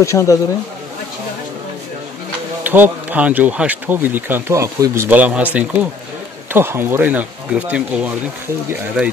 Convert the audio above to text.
Чанда дорем? То 58, то великан, то апои бузбалам ҳастем ку, то ҳамвора ина гирифтем, овардем, хеле айраи.